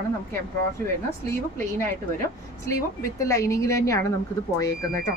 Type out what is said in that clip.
നമുക്ക് എംബ്രോയിഡറി വരുന്നത്. Sleeve plain ആയിട്ട് വരും. സ്ലീവും വിത്ത് ലൈനിങ്ങിൽ തന്നെയാണ് നമുക്കിത് പോയേക്കുന്നത് കേട്ടോ.